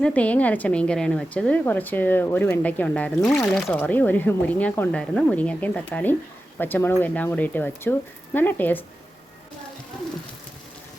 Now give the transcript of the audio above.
ഇന്ന് തേങ്ങ അരച്ച മീൻകറിയാണ് വെച്ചത്. കുറച്ച് ഒരു വെണ്ടയ്ക്ക ഉണ്ടായിരുന്നു, അല്ല സോറി, ഒരു മുരിങ്ങാക്ക ഉണ്ടായിരുന്നു. മുരിങ്ങാക്കയും തക്കാളിയും പച്ചമുളകും എല്ലാം കൂടി ഇട്ട് വെച്ചു. നല്ല ടേസ്റ്റ്.